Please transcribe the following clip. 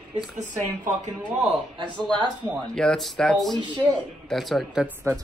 It's the same fucking wall as the last one. Yeah, that's holy shit. That's.